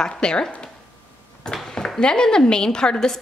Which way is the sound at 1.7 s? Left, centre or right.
Centre.